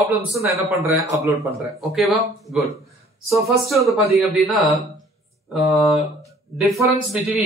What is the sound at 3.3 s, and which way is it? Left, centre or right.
Speech, centre.